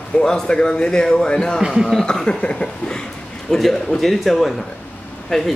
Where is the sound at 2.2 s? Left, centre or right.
Centre.